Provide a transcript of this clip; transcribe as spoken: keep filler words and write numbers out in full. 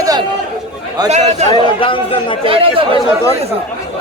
Dance দেন না।